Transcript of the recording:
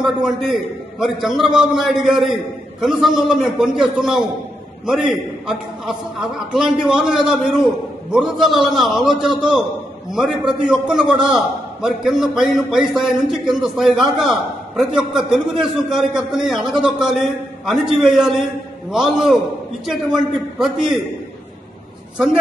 ఉన్నటువంటి మరి చంద్రబాబు నాయుడు గారి కనుసన్నల్లో మేము పనిచేస్తున్నాము. మరి అట్లాంటి వాళ్ళ మీద మీరు బురద చల్లాలన్న ఆలోచనతో మరి ప్రతి ఒక్కరిని కూడా మరి కింద పై స్థాయి నుంచి కింద స్థాయి దాకా ప్రతి ఒక్క తెలుగుదేశం కార్యకర్తని అణగదొక్కాలి, అణిచివేయాలి. వాళ్ళు ఇచ్చేటువంటి ప్రతి సందేశం.